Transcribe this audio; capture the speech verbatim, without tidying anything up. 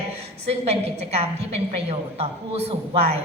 ซึ่งเป็นกิจกรรมที่เป็นประโยชน์ต่อผู้สูงวัย